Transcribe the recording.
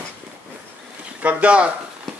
Когда